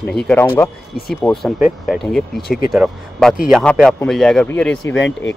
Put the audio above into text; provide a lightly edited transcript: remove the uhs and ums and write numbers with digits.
नहीं कराऊंगा, इसी पोर्शन पे बैठेंगे पीछे की तरफ। बाकी यहाँ पे आपको मिल जाएगा rear AC vent, एक।